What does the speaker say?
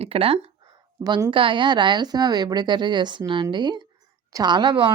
ఇక్కడ వంకాయ రాయలసీమ వేపుడు కర్రీ చేస్తున్నా అండి. చాలా బాగుంటుంది.